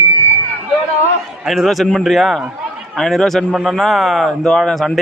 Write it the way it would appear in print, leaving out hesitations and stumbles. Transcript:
500 ரூவா சென்ட் பண்ணுறியா? 500 ரூவா சென்ட் பண்ணோன்னா இந்த வாரம் சண்டே.